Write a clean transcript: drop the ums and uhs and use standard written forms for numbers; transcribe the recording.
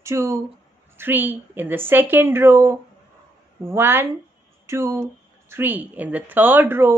2, 3 in the second row, 1, 2, 3 in the third row.